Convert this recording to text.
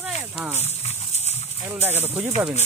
হ্যাঁ, এগুলো দেখ, তো খুঁজে পাবি না।